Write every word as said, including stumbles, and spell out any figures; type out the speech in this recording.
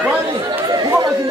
Kwani?